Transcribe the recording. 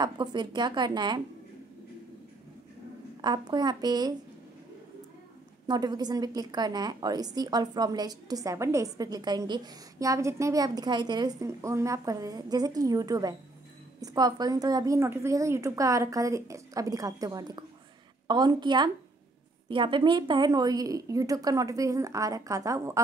आपको फिर क्या करना है, आपको यहाँ पे नोटिफिकेशन पे क्लिक करना है और इसी all from last 7 days पे क्लिक करेंगे। यहाँ पे जितने भी आप दिखाई दे रहे हैं उनमें आप कर सकते हैं, जैसे कि यूट्यूब है, इसको ऑफ करेंगे तो अभी नोटिफिकेशन यूट्यूब का आ रखा था, अभी दिखाते हुए देखो ऑन किया, यहाँ पे मेरे पहले यूट्यूब का नोटिफिकेशन आ रखा था, वो।